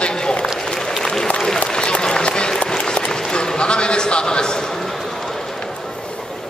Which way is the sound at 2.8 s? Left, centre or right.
Left.